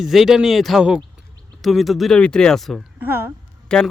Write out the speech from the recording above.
যেটা নিয়ে থাকুক, তুমি তো দুইটার ভিতরে আছো। হ্যাঁ। কেন?